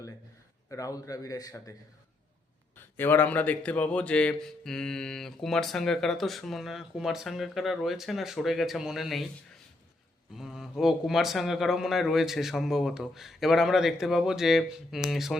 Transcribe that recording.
রাহুল দ্রাবিড়ের সাথে। এবার আমরা দেখতে পাবো যে কুমার সাঙ্গাকারা তো মনে কুমার সাঙ্গাকারা রয়েছে না সরে গেছে মনে নেই। ও কুমার সাঙ্গাকারাও মনে হয় রয়েছে সম্ভবত। এবার আমরা দেখতে পাবো যে।